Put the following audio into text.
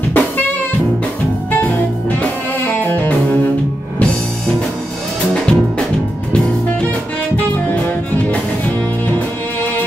(no speech)